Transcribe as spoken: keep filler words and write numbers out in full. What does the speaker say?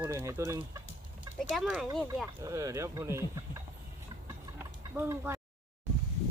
พวกนี้ให้ตัวหนึ่ง ไปจับมาให้นี่เดียว เออเดี๋ยวพวกนี้ เบิ่งก่อน